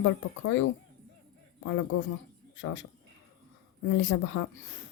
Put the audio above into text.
Pokoju? Ale gówno. Przepraszam. Analiza BH.